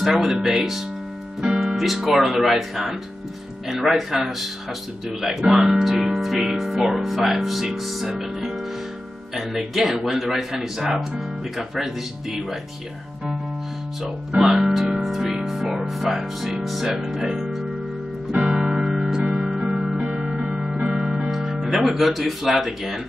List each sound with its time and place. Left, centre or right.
0.0 s speech: centre
8.1 s music: centre
9.3 s speech: centre
14.0 s speech: centre
15.0 s music: centre
17.0 s speech: centre
18.3 s music: centre
21.3 s music: centre
21.8 s speech: centre